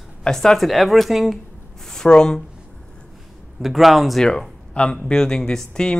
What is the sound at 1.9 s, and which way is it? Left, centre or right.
Speech, centre.